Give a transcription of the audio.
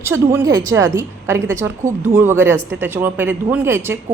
स्वच्छ धुवून घ्यायचे आधी, कारण की त्याच्यावर खूप धूळ वगैरे असते, त्याच्यामुळे पहिले धुवून घ्यायचे.